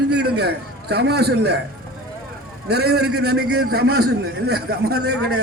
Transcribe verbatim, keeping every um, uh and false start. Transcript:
புரிஞ்சுக்கிடுங்க, தமாசு இல்லை. நிறைய பேருக்கு நினைக்க தமாசுன்னு இல்லையா? தமாசே கிடையாது.